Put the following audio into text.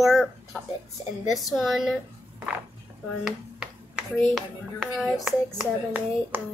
Puppets. And this one, 1, 3, 5, 6, 7, 8, 9.